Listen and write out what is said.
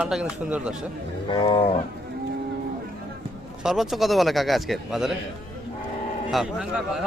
কিন্তু সুন্দর দর্শক। সর্বোচ্চ কত বলে কাকা আজকে বাজারে? হ্যাঁ।